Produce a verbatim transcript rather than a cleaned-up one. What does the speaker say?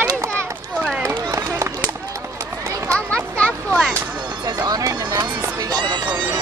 What is that for? Mom, what's that for? It says honoring the NASA Space Shuttle program.